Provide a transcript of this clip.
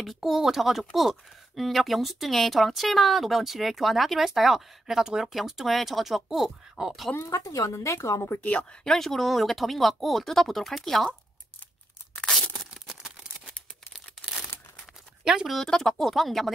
믿고 적어줬고 이렇게 영수증에 저랑 70,500원치를 교환을 하기로 했어요. 그래가지고 이렇게 영수증을 적어주었고 덤 같은 게 왔는데 그거 한번 볼게요. 이런 식으로 요게 덤인 것 같고 뜯어보도록 할게요. 이런 식으로 뜯어주고 도안 공개 한번.